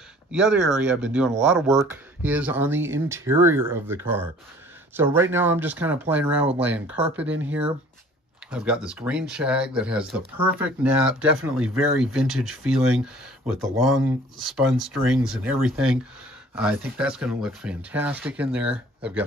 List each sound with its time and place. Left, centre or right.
0.3 s speech: centre